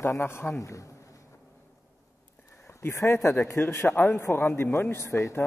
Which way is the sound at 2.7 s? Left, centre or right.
Left.